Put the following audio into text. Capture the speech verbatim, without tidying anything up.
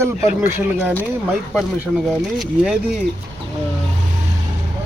permission కానీ, mic permission కానీ ఏది ఆ,